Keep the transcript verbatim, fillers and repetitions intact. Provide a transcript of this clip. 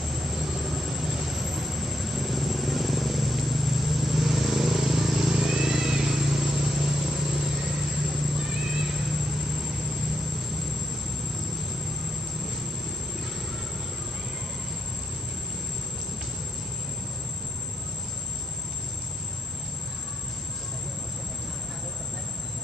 (no speech)